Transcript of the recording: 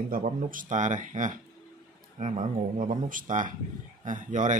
Chúng ta bấm nút Start đây ha. Mở nguồn và bấm nút Start. Do đây.